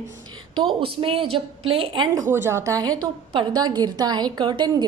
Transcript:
तो उसमें जब प्ले एंड हो जाता है तो पर्दा गिरता है, कर्टन।